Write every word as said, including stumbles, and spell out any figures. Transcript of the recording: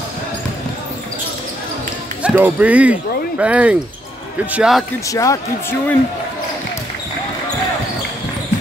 Let's go, B. Bang. Good shot, good shot. Keep shooting.